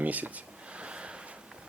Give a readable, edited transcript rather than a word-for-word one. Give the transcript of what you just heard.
Місяці.